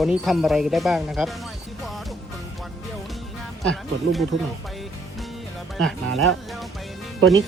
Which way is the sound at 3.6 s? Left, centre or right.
Centre.